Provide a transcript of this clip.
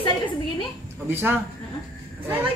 Bisa dikasih begini? Oh, bisa. Saya lagi.